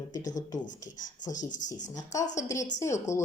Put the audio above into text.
Підготовки фахівців на кафедрі, це.